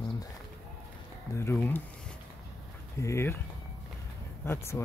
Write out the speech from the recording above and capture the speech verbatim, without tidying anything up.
The room here. That's